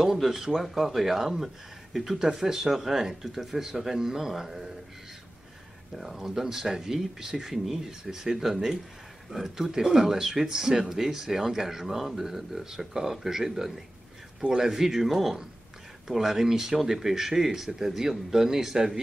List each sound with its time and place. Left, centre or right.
0.0 s speech: centre
5.9 s speech: centre
7.5 s speech: centre
7.8 s speech: centre
15.0 s speech: centre